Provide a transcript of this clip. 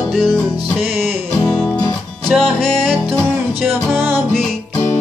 दिल से, चाहे तुम जहाँ भी।